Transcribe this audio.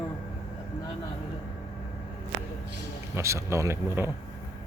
মাশাআল্লাহ, অনেক বড়।